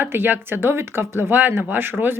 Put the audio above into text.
Як ця довідка впливає на ваш розмір.